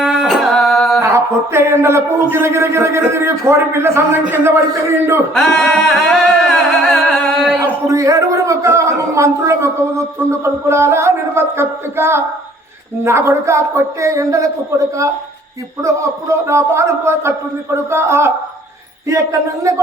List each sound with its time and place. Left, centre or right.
0.0 s singing: centre
0.6 s music: centre
1.0 s a man's voice: right
5.3 s music: centre
7.6 s a man's voice: right